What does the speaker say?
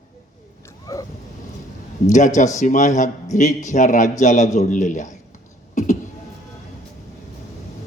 ज्याच्या सीमा ह्या ग्रीक ह्या राज्याला जोडलेल्या आहेत.